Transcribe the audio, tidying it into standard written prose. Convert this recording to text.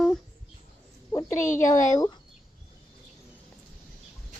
ઉતરી જવાય એવું.